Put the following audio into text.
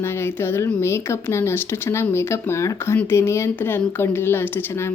ಚೆನ್ನಾಗಾಯಿತು. ಅದರಲ್ಲೂ ಮೇಕಪ್, ನಾನು ಅಷ್ಟು ಚೆನ್ನಾಗಿ ಮೇಕಪ್ ಮಾಡ್ಕೊತೀನಿ ಅಂತಲೇ ಅಂದ್ಕೊಂಡಿರಲಿಲ್ಲ, ಅಷ್ಟು ಚೆನ್ನಾಗಿ.